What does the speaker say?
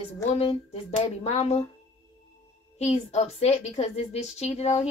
This woman, this baby mama, he's upset because this bitch cheated on him.